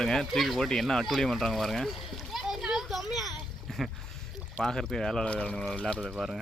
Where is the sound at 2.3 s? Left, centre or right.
Centre.